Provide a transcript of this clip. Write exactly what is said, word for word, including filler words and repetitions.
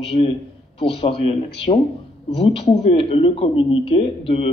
Pour sa réélection, vous trouvez le communiqué de.